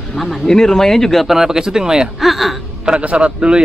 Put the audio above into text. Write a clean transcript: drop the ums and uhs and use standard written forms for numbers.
Mama. Ini rumah ini juga pernah pakai syuting, Maya? Pernah kesorot dulu ya?